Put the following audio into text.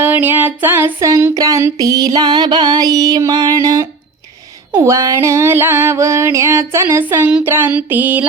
लावण्याचा संक्रांतीला बाई मान, वाण लावण्याचा न संक्रांतीला.